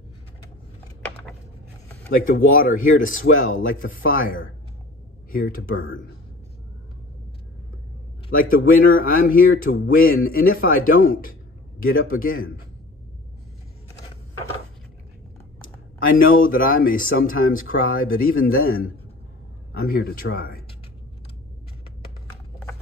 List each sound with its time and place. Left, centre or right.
2.0 s speech: left
5.3 s speech: left
8.3 s speech: left
16.3 s speech: left
22.3 s a sound: centre